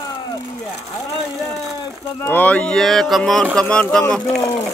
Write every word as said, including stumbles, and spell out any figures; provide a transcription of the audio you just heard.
Oh yeah, come on, come on, come on.